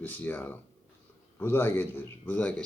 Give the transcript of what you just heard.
Bir siyahı. Bu da gelir, bu da geçer.